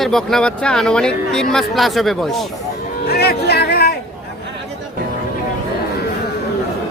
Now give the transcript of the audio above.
বকনা বাচ্চা, আনুমানিক 3 মাস প্লাস হবে বয়স।